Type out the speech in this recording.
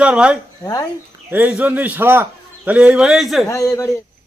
ভাই। হ্যাঁ। এই জন্যই শালা তাহলে এই বাড়ি আইছে। হ্যাঁ, এই বাড়ি।